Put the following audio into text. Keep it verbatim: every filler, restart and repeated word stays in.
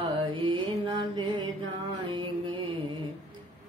न ले जाएंगे।